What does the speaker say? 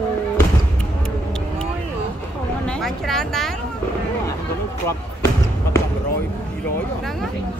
ធំណាស់ បានច្រើនដែរ អានោះគ្រាប់100 200 ហ្នឹង។